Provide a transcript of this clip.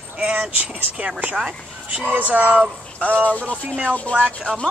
And she's camera shy. She is a little female black.